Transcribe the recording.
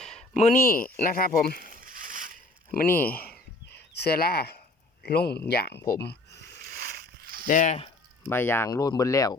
มื้อนี้นะครับผม มื้อนี้ เชื้อรา ลงยางผม แต่ใบยางโลนเบิดแล้ว